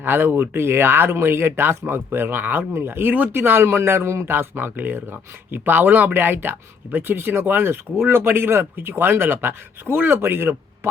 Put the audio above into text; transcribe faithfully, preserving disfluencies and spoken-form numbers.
அதை விட்டு ஆறு மணிக்கே டாஸ்மாக் போயிடுறான். ஆறு மணிக்கா இருபத்தி நாலு மணி நேரமும் டாஸ்மாக்லேயே இருக்கான். இப்போ அவளும் அப்படி ஆகிட்டா. இப்போ சின்ன சின்ன குழந்தை, ஸ்கூலில் படிக்கிற குழந்தை இல்லைப்பா, ஸ்கூலில் படிக்கிற.